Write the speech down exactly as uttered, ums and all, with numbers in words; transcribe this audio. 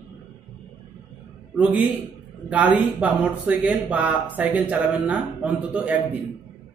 রোগী গাড়ি বা মোটরসাইকেল বা সাইকেল চালাবেন না অন্তত একদিন।